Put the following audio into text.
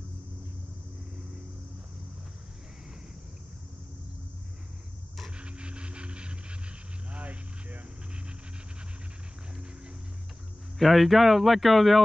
Nice, Jim. Yeah, you gotta let go of the